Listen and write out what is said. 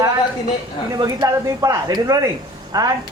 तिने बघितलं, आता तुम्ही पळा. Ready, rolling and.